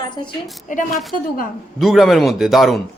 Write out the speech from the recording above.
আছে, এটা মাত্র 2 গ্রাম। 2 গ্রামের মধ্যে, দারুণ।